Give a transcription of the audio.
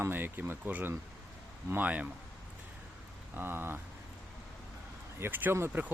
Які ми кожен маємо. Якщо ми приходимо